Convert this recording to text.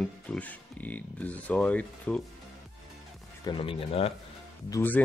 218, espero não me enganar,